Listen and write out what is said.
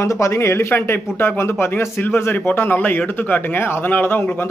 வந்து பார்த்தீங்கன்னா elephant type புட்டாக்கு வந்து பார்த்தீங்கன்னா சில்வர் சரி போட்டால் நல்லா எடுத்து காட்டுங்க. அதனால தான் உங்களுக்கு வந்து.